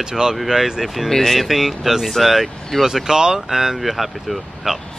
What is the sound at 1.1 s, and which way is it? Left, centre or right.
Speech, centre.